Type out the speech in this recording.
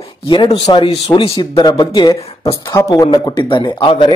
2 ಸಾರಿ ಸೋಲಿಸಿದ್ದರ ಬಗ್ಗೆ ಪ್ರಸ್ತಾಪವನ್ನು ಕೊಟ್ಟಿದ್ದಾನೆ. ಆದರೆ.